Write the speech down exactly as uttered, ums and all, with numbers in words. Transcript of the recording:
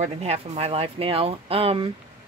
More than half of my life now. Um,